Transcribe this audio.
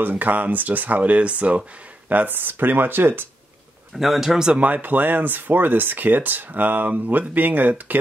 And cons, just how it is. So that's pretty much it. Now, in terms of my plans for this kit, with it being a kit